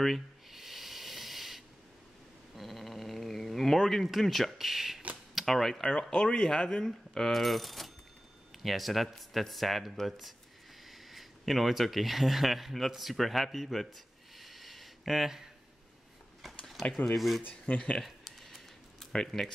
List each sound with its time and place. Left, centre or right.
0.0 s a sound: centre
2.5 s dog: centre
5.3 s speech: centre
5.9 s mechanisms: centre
8.6 s speech: centre
16.4 s a sound: centre
16.9 s speech: centre
17.5 s speech: left
18.0 s a sound: centre